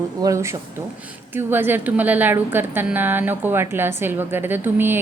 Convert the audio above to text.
वळू शकतो. किंवा जर तुम्हाला लाडू करताना नको वाटलं असेल वगैरे तर तुम्ही.